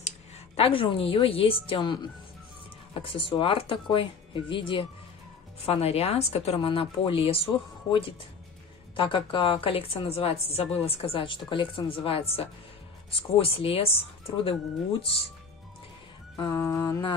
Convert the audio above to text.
Также у нее есть аксессуар такой в виде фонаря, с которым она по лесу ходит. Так как коллекция называется, забыла сказать, что коллекция называется «Сквозь лес», Through the Woods. На